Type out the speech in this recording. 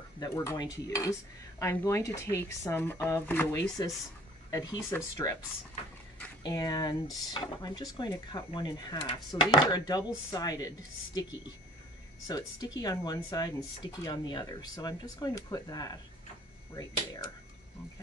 That we're going to use. I'm going to take some of the Oasis adhesive strips and I'm just going to cut one in half. So these are a double-sided sticky. So it's sticky on one side and sticky on the other. So I'm just going to put that right there.